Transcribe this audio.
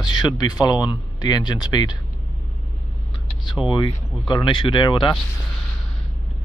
Should be following the engine speed. So we've got an issue there with that.